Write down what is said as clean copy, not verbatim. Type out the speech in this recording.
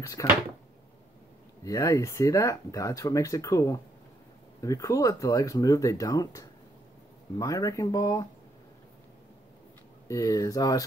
Kind of, yeah, you see that? That's what makes it cool. It'd be cool if the legs move. They don't. My Wrecking Ball is, oh, it's